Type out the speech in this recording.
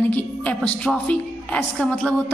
यानी कि एपोस्ट्रोफिक एस का मतलब होता